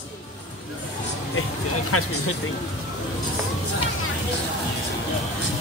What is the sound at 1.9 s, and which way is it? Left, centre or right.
Speech, left.